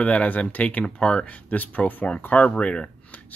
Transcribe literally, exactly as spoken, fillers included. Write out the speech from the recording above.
That as I'm taking apart this Proform carburetor.